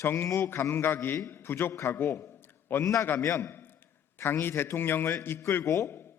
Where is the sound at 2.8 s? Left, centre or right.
Left.